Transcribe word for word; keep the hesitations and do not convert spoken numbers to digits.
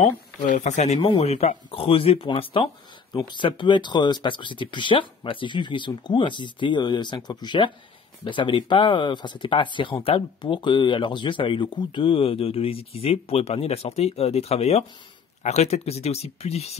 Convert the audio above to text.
Enfin, c'est un élément où je n'ai pas creusé pour l'instant. Donc ça peut être euh, parce que c'était plus cher. Voilà, c'est juste une question de coût. Hein, si c'était euh, cinq fois plus cher, ben, ça valait pas, enfin c'était pas assez rentable pour que, à leurs yeux, ça vaille le coup de, de, de les utiliser pour épargner la santé euh, des travailleurs. Après, peut-être que c'était aussi plus difficile.